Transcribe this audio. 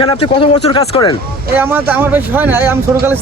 এখানে আপনি কত বছর কাজ করেন? এই আমার বেশি হয় না, আমি ছোটকালে।